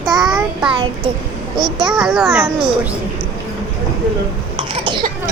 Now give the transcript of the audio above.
তার পার্টি। এটা হলো আমি।